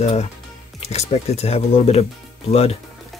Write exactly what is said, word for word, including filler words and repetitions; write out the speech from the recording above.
Uh, expected to have a little bit of blood.